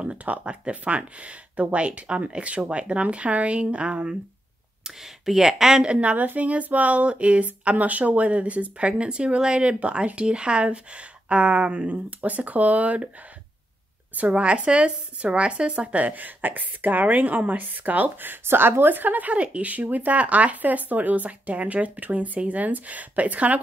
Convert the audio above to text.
On the top, like the front, the weight, extra weight that I'm carrying. But yeah, and another thing as well is, I'm not sure whether this is pregnancy related, but I did have, what's it called? Psoriasis, like the scarring on my scalp. So I've always kind of had an issue with that. I first thought it was like dandruff between seasons, but it's kind of